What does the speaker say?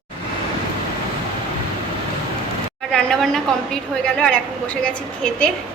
আর রান্নাবান্না কমপ্লিট হয়ে গেল, আর এখন বসে গেছি খেতে।